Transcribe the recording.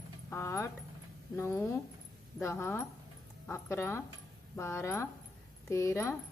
8, 9, 10, 11, 12, 13.